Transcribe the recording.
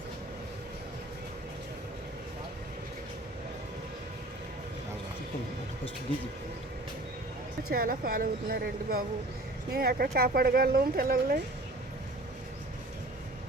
చాలా పాలవుతున్నారండి బాబు. మేము ఎక్కడ కాపాడగలం పిల్లల్ని?